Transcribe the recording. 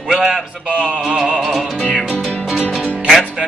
We'll have us a ball. You can't spend.